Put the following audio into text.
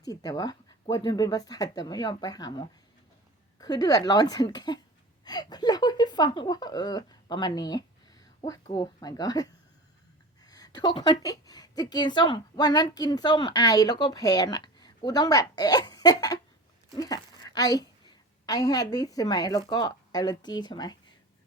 จิตแต่ว่ากลัวจนเป็นประสาทแต่ไม่ยอมไปหาหมอ คือเดือดร้อนฉันแค่ ก็เล่าให้ฟังว่า เออ ประมาณนี้ว่ากู my god ทุกคนนี้จะกินส้ม วันนั้นกินส้มไอแล้วก็แพ้น่ะ กูต้องแบบ เอ๊ะ เนี่ย I had this ใช่ไหม แล้วก็ allergy ใช่ไหม